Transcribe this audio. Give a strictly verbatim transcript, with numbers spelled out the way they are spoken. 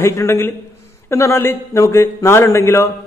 Height ഉണ്ടെങ്കിൽ എന്ന് പറഞ്ഞാൽ നമുക്ക് നാലുണ്ടെങ്കിലോ?